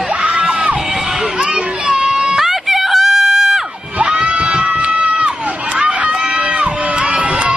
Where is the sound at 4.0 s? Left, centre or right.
Right.